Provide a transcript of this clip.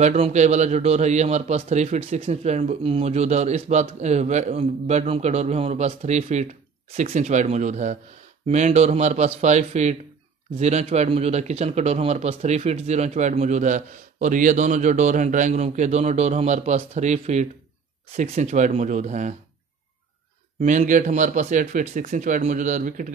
Bedroom का ये वाला जो डोर है ये हमारे पास 3 feet 6 inch wide मौजूद है और इस बात बेडरूम का डोर भी हमारे पास 3 feet 6 inch wide मौजूद है। मेन डोर हमारे पास 5 feet 0 inch wide मौजूद है। किचन का डोर हमारे पास 3 feet 0 inch wide मौजूद है और ये दोनों जो डोर हैं ड्राइंग रूम के, दोनों डोर हमारे पास 3 feet 6 inch wide मौजूद हैं। मेन गेट हमारे पास 8 feet 6 inch wide मौजूद है और विकेट।